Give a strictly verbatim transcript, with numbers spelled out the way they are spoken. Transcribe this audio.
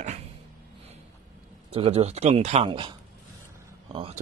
这个就更烫了啊！